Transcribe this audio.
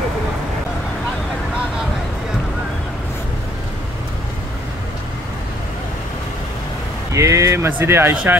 ये मस्जिद आयशा।